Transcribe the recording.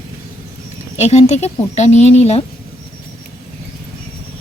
এখান থেকে পুরটা নিয়ে নিলাম।